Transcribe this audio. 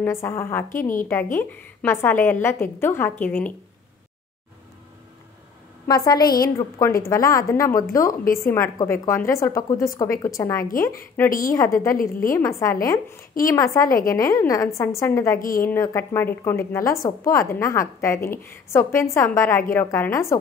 ಸಹ ಹಾಕಿ ನೀಟಾಗಿ ಮಸಾಲೆ ಎಲ್ಲ ತೆಗೆದು ಹಾಕಿದ್ದೀನಿ. ಮಸಾಲೆ ಏನು ರುಬ್ಕೊಂಡಿದ್ವಲ್ಲ ಅದನ್ನು ಮೊದಲು ಬಿಸಿ ಮಾಡ್ಕೋಬೇಕು, ಅಂದರೆ ಸ್ವಲ್ಪ ಕುದಿಸ್ಕೋಬೇಕು ಚೆನ್ನಾಗಿ. ನೋಡಿ, ಈ ಹದದಲ್ಲಿರಲಿ ಮಸಾಲೆ. ಈ ಮಸಾಲೆಗೆ ನಾನು ಸಣ್ಣ ಸಣ್ಣದಾಗಿ ಏನು ಕಟ್ ಮಾಡಿ ಇಟ್ಕೊಂಡಿದ್ನಲ್ಲ ಸೊಪ್ಪು, ಅದನ್ನು ಹಾಕ್ತಾಯಿದ್ದೀನಿ. ಸೊಪ್ಪಿನ ಸಾಂಬಾರು ಆಗಿರೋ ಕಾರಣ.